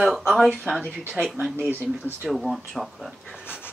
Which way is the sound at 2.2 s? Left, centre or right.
Centre.